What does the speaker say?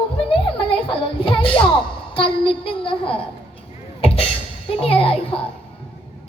ไม่ได้ทำอะไรค่ะเราแค่หยอกกันนิดนึงอะค่ะ ไม่มีอะไรค่ะ